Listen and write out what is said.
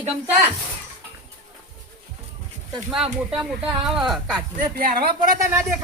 ગમતા ચશ્મા મોટા મોટા આવે કાચ. એ પહેરવા પડે તો ના દેખાય.